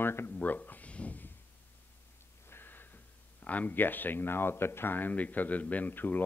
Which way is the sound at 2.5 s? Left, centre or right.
Left.